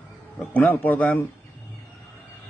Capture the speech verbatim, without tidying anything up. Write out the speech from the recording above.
र Kunal प्रधान।